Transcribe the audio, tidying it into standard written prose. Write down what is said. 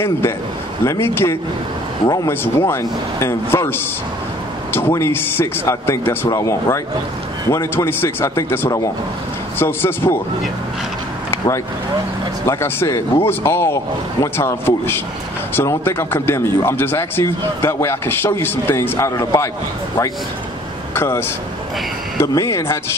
In that, let me get Romans 1 and verse 26. I think that's what I want, right? 1 and 26, I think that's what I want. So, Sis Poor, right? Like I said, we was all one time foolish. So don't think I'm condemning you. I'm just asking you that way I can show you some things out of the Bible, right? Because the men had to